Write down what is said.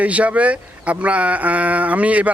হিসাবে আপনার আমি এবার।